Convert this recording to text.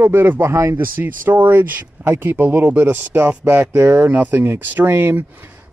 Little bit of behind the seat storage. I keep a little bit of stuff back there, nothing extreme.